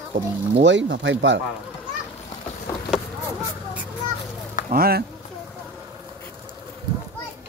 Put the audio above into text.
6 27អស់ណា។